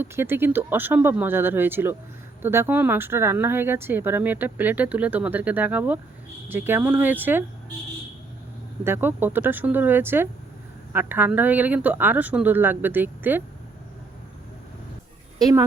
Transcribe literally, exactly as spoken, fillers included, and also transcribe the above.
খেতে কিন্তু অসম্ভব মজাদার হয়েছিল। তো দেখো আমার মাংসটা রান্না হয়ে গেছে। এবার আমি একটা প্লেটে তুলে তোমাদেরকে দেখাবো যে কেমন হয়েছে। দেখো কতটা সুন্দর হয়েছে, আর ঠান্ডা হয়ে গেলে কিন্তু আরও সুন্দর লাগবে দেখতে। এই।